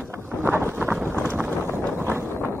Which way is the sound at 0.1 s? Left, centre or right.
Right.